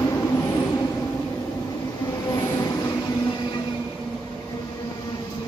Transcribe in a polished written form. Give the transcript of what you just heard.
(no speech)